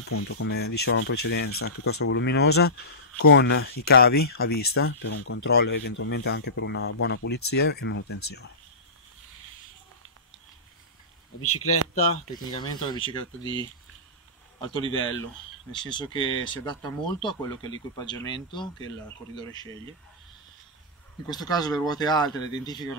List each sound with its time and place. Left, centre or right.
0.1 s speech: left
11.4 s speech: left
12.4 s speech: centre
13.4 s speech: centre
14.6 s speech: centre
21.3 s speech: centre